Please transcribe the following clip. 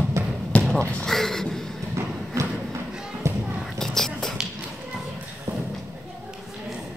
あ、開けちゃった。